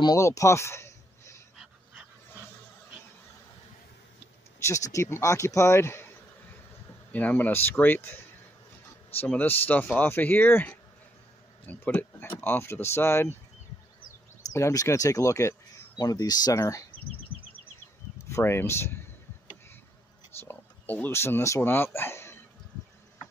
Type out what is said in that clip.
A little puff just to keep them occupied. And I'm going to scrape some of this stuff off of here and put it off to the side. And I'm just going to take a look at one of these center frames. So we'll loosen this one up.